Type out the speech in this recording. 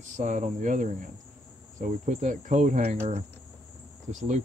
Side on the other end. So we put that coat hanger, just loop.